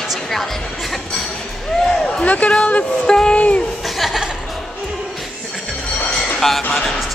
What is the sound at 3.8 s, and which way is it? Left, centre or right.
Speech, centre.